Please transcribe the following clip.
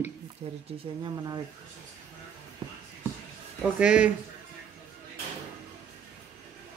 Dari desainnya menarik. Oke.